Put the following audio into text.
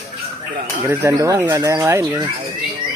Gerisan doang, nggak ada yang lain gitu.